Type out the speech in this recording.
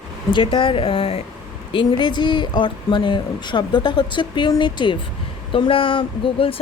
যেটার ইংরেজি মানে শব্দটা হচ্ছে পিউনিটিভ। তোমরা গুগল।